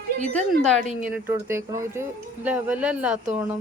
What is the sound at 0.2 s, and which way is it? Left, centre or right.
Speech, right.